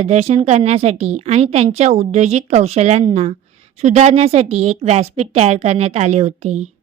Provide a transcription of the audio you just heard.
प्रदर्शन करण्यासाठी आणि त्यांच्या औद्योगिक कौशल्यांना सुधारण्यासाठी एक व्यासपीठ तयार करण्यात आले होते.